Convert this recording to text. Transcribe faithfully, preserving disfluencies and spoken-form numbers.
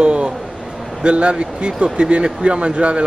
Dell'arricchito che viene qui a mangiare.